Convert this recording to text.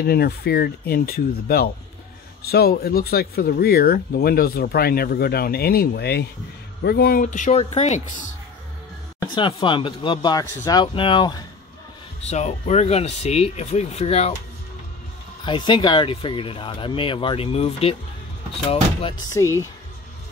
It interfered into the belt. So it looks like for the rear, the windows that'll probably never go down anyway, we're going with the short cranks. That's not fun, but the glove box is out now. So we're going to see if we can figure out. I think I already figured it out. I may have already moved it. So let's see.